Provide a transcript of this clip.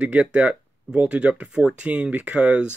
To get that voltage up to 14 because